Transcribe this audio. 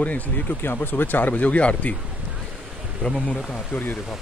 रहे हैं इसलिए क्योंकि यहाँ पर सुबह 4 बजे होगी आरती, ब्रह्म मुहूर्त आरती। और ये देखो आप।